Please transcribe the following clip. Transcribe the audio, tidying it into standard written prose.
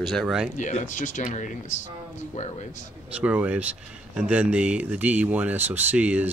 Is that right? Yeah, that's just generating the square waves. Square waves. And then the DE1 SOC